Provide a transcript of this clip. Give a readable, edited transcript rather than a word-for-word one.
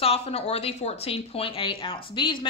Softener or the 14.8 ounce beads.